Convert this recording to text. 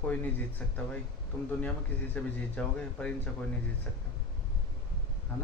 कोई नहीं जीत सकता भाई। तुम दुनिया में किसी से भी जीत जाओगे पर इनसे कोई नहीं जीत सकता, है ना।